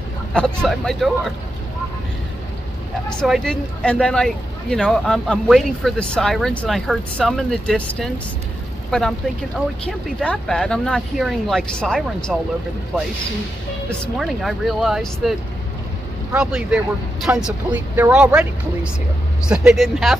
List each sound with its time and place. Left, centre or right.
0.3 s speech: centre
3.1 s speech: centre
13.8 s speech: centre